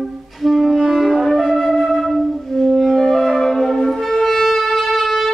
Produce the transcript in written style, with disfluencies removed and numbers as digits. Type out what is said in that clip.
(no speech)